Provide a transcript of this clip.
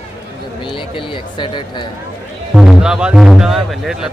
मुझे मिलने के लिए एक्साइटेड है। हैदराबाद लेट।